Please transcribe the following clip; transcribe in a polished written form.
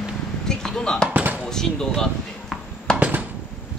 適度なこう振動があって。